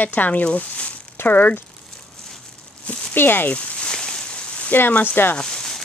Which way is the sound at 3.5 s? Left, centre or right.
Left.